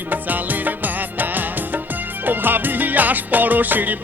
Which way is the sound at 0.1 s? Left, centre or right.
Right.